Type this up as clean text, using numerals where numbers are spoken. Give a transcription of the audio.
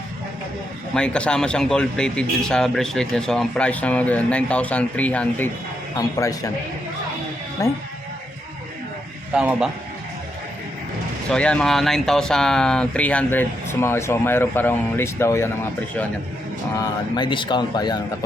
May kasama siyang gold plated dun sa bracelet niya. So ang price na 9,300 ang price yan. Nay? Tama ba? So yan, mga 9,300 so mayroon parang list daw yan ng mga presyo niyan. May discount pa yan.